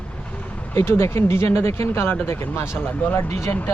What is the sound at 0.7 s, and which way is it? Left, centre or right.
Speech, left.